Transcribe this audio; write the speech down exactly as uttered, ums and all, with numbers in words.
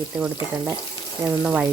ഇട്ട് കൊടുത്തിട്ടുണ്ട്. ഇനി അതൊന്ന് വഴ.